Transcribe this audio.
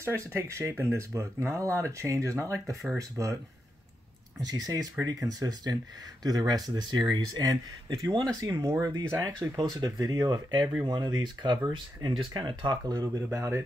Starts to take shape in this book. Not a lot of changes, not like the first book. And she stays pretty consistent through the rest of the series. And if you want to see more of these, I actually posted a video of every one of these covers and just kind of talk a little bit about it.